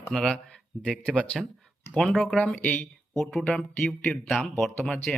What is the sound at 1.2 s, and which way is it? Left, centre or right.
Speech, centre.